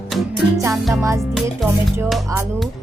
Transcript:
চান্দা মাছ দিয়ে টমেটো, আলু।